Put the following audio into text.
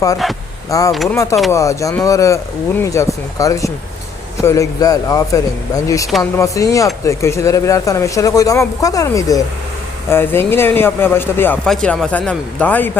Yapar. Ha, vurma tavuğa. Canlıları vurmayacaksın kardeşim. Şöyle güzel, aferin. Bence ışıklandırmasını iyi yaptı. Köşelere birer tane meşale koydu ama bu kadar mıydı? Zengin evini yapmaya başladı ya. Fakir ama senden daha iyi.